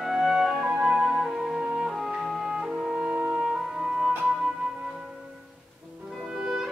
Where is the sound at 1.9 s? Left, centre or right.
Centre.